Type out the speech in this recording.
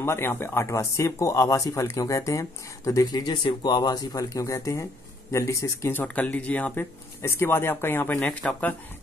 Number यहाँ पे 8वां, सेब को आभासी फल क्यों कहते हैं? तो देख लीजिए सेब को आभासी फल क्यों कहते हैं, जल्दी से स्क्रीनशॉट कर लीजिए यहाँ पे। इसके बाद है आपका यहाँ पे नेक्स्ट आपका।